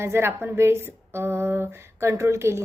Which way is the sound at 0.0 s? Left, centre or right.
Right.